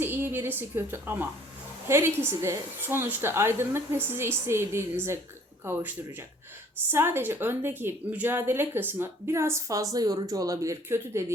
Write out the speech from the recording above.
İyi, birisi kötü ama her ikisi de sonuçta aydınlık ve sizi istediğinize kavuşturacak. Sadece öndeki mücadele kısmı biraz fazla yorucu olabilir. Kötü dediğim.